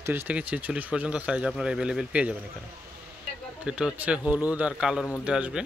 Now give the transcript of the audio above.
30 থেকে 46 পর্যন্ত সাইজ আপনারা অ্যাভেলেবেল পেয়ে যাবেন এখানে। তো এটা হচ্ছে হলুদ আর কালোর মধ্যে আসবে।